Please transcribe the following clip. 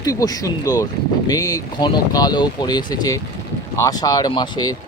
অতীব সুন্দর মেঘ ঘন কালো করে এসেছে আষাঢ় মাসে।